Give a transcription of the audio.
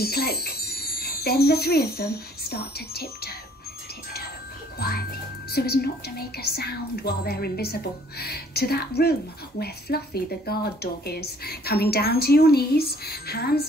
Cloak. Then the three of them start to tiptoe, tiptoe, quietly, so as not to make a sound while they're invisible, to that room where Fluffy the guard dog is, coming down to your knees, hands.